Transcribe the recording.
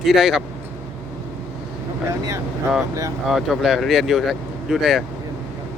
ที่ใดครับ จบแล้วเนี่ย อ๋อ จบแล้ว อ๋อจบแล้วเรียนอยู่ไหนอะ เรียน